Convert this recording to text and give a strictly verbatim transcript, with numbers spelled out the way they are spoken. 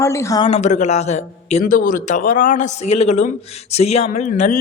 சாலிஹானவர்களாக, எந்த ஒரு தவறான செயல்களும் செய்யாமல் நல்ல.